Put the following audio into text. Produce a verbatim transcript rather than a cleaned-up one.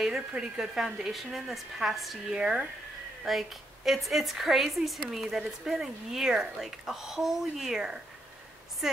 Laid a pretty good foundation in this past year. Like, it's it's crazy to me that it's been a year, like a whole year since.